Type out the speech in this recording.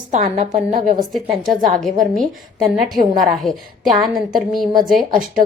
स्थानापन्न व्यवस्थित त्यांच्या जागेवर मी त्यांना ठेवणार आहे. त्यानंतर मी माझे अष्ट.